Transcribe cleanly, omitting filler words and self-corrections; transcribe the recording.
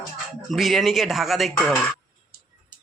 বিরিয়ানিকে ঢাকা দেখতে পাবো।